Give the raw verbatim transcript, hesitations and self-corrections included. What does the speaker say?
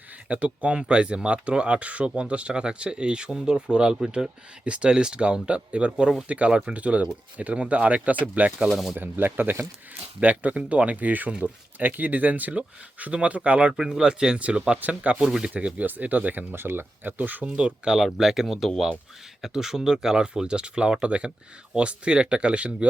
এত কম প্রাইসে মাত্র আটশো পঞ্চাশ টাকা থাকছে এই সুন্দর ফ্লোরাল প্রিন্টের স্টাইলিশ গাউনটা। এবার পরবর্তী কালার প্রিন্টে চলে যাবো। এটার মধ্যে আরেকটা আছে ব্ল্যাক কালারের মধ্যে। দেখেন ব্ল্যাকটা, দেখেন ব্ল্যাকটা কিন্তু অনেক বেশি সুন্দর। একই ডিজাইন ছিল, শুধুমাত্র কালার প্রিন্টগুলো চেঞ্জ ছিল। পাচ্ছেন কাপড় বিডি থেকে ভিউয়ার্স। এটা দেখেন মাশাআল্লাহ, এত সুন্দর কালার ব্ল্যাকের মধ্যে, ওয়াও, এত সুন্দর কালারফুল। জাস্ট ফ্লাওয়ারটা দেখেন, অস্থির একটা কালেকশন।